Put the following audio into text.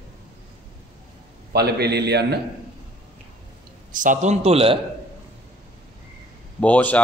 පළපෙළේ ලියන්න. සතුන් තුළ බොහෝ.